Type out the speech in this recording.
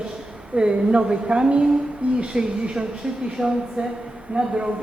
Nowy Kamień i 63 tysiące na drogę.